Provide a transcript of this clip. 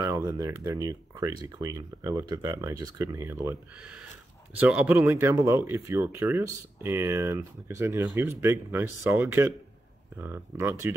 Than their new Crazy Queen. I looked at that and I just couldn't handle it. So I'll put a link down below if you're curious. And like I said, you know, he was big, nice, solid kit. Not too